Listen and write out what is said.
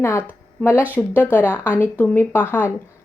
नाथ, मला शुद्ध करा आणि तुम्ही पाहाल.